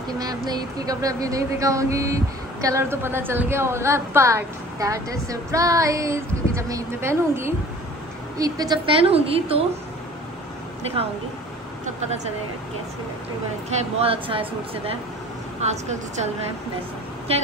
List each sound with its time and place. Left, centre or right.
0.2 s a woman's voice: centre
13.7 s a woman's voice: right
17.3 s a woman's voice: right